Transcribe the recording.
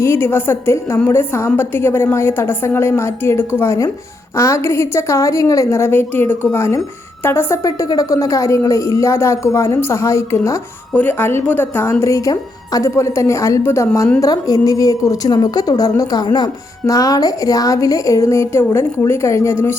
ഈ ദിവസത്തിൽ നമ്മുടെ സാമ്പത്തികപരമായ തടസ്സങ്ങളെ മാറ്റിയെടുക്കുവാനും ആഗ്രഹിച്ച കാര്യങ്ങളെ നിറവേറ്റിയെടുക്കുവാനും തടസ്സപ്പെട്ടു കിടക്കുന്ന കാര്യങ്ങളെ ഇല്ലാതാക്കുവാനും സഹായിക്കുന്ന ഒരു അത്ഭുത താന്ത്രികം, അതുപോലെ തന്നെ അത്ഭുത മന്ത്രം എന്നിവയെക്കുറിച്ച് നമുക്ക് തുടർന്ന് കാണാം. നാളെ രാവിലെ എഴുന്നേറ്റ ഉടൻ കുളി കഴിഞ്ഞതിനു